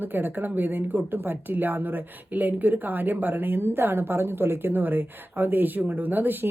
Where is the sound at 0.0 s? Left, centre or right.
Right.